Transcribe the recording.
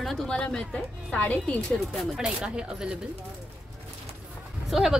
तुम्हाला मिळतंय 350 रुपयामध्ये. पण एक आहे अवेलेबल. सो हे बघा.